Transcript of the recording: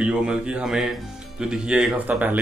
Video मतलब कि हमें जो दिखी है एक हफ्ता पहले।